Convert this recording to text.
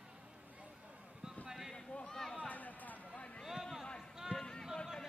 Игроков, Сава, дальняя штанга, Ваня, Ваня, не только.